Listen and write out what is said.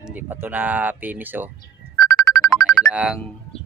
Hindi pa to na finish oh. Mga ilang